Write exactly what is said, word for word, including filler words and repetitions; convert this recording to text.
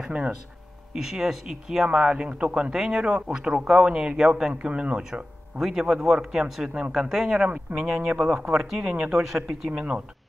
Minutes. Išėjęs į kiemą link tų konteinerių, užtrukau ne ilgiau penkių minučių. Выйдя во двор к тем цветным контейнерам, меня не было в квартире не дольше пяти минут.